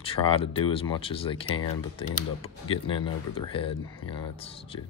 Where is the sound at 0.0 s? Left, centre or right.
Centre.